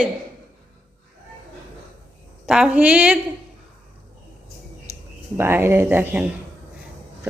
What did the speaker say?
তাওহিদ, বাইরে দেখেন।